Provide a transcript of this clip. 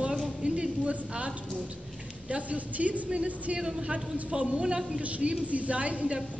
In den USA droht. Das Justizministerium hat uns vor Monaten geschrieben, sie seien in der